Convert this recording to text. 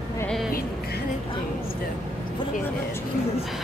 Cut it out. Kids.